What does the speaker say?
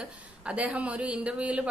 അദ്ദേഹം ഒരു ഇന്റർവ്യൂവിൽ